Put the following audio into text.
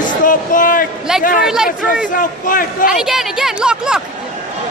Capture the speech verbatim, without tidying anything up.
Stop, Mike. Leg through, leg through. Yourself, Mike, go. And again, again, lock, lock.